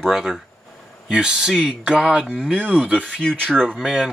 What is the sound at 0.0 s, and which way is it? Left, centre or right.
Speech, centre.